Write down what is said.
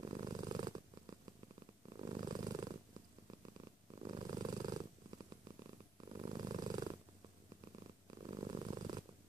(no speech)